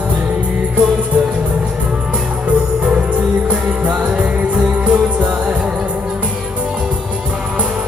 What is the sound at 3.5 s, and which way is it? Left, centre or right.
Music, right.